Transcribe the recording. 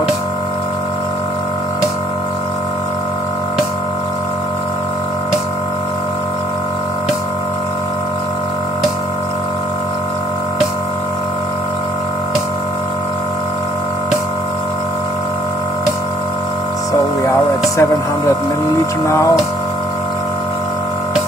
So we are at 700 milliliter now.